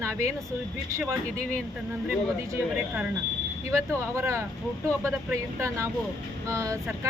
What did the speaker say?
ನಾವೇನು ಸುಭಿಕ್ಷವಾಗಿದ್ದೀವಿ ಅಂತಂದರೆ ಮೋದಿಜಿಯವರೇ ಕಾರಣ. ಇವತ್ತು ಅವರ ಹುಟ್ಟುಹಬ್ಬದ ಪ್ರಯುಕ್ತ ನಾವು ಸರ್ಕಾರ.